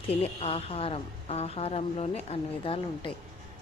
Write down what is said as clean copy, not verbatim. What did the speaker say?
తినే ఆహారంలోనే అన్ని విధాలు ఉంటాయి.